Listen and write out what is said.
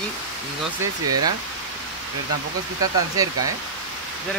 Y no sé si verán, pero tampoco es que está tan cerca, ¿eh?